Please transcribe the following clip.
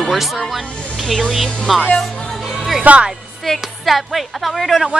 Worser one, Kaylee Moss. 2, 3, 5, 6, 7. Wait, I thought we were doing it one.